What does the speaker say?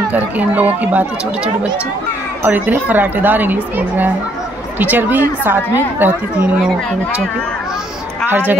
करके इन लोगों की बातें, छोटे छोटे बच्चे और इतने फर्राटेदार इंग्लिश बोल रहे हैं। टीचर भी साथ में रहती थी इन लोगों के बच्चों के हर जगह।